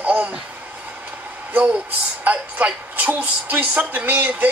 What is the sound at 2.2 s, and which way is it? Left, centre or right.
A woman's voice, right.